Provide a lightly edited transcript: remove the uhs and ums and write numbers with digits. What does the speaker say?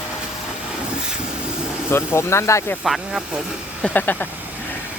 ส่วนผมนั้นได้แค่ฝันครับผม